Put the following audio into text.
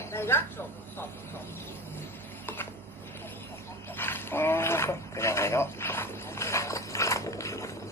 ได้ยักสอบสอบสอบ อ๋อ เป็นยังไงเนาะ